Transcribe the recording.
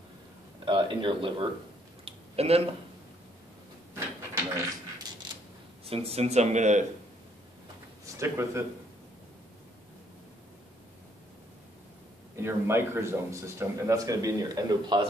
In your liver. And then, nice. Since I'm going to stick with it, in your microsome system, and that's going to be in your endoplasmic.